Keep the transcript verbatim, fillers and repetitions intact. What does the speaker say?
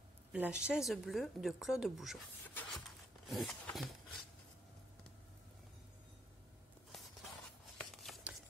La chaise bleue de Claude Boujon.